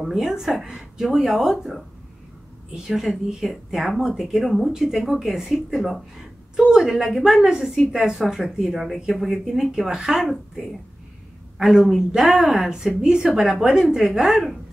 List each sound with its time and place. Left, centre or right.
0.0 s speech: centre